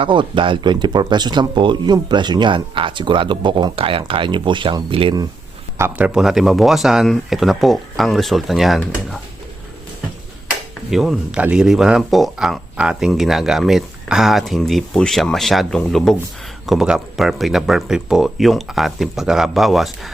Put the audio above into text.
Matakot dahil 24 pesos lang po yung presyo niyan at sigurado po kung kayang-kaya nyo po siyang bilhin. After po natin mabawasan, ito na po ang resulta niyan. Yun, daliri pa na lang po ang ating ginagamit at hindi po siya masyadong lubog. Kumbaga perfect na perfect po yung ating pagkakabawas.